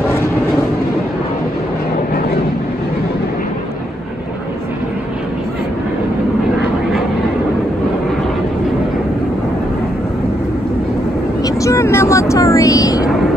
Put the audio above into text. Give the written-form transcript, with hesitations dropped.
It's your military.